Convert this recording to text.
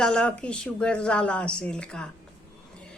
झालं की शुगर झाला असेल का?